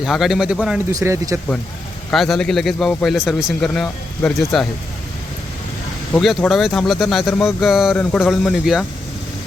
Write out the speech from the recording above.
ह्या गाडीमध्ये पण आणि दुसऱ्या तिच्यात पण. काय झालं की लगेच बाबा पहिलं सर्व्हिसिंग करणं गरजेचं आहे. बघूया, थोडा वेळ थांबला तर, नाहीतर मग रेनकोट घालून मग निघूया.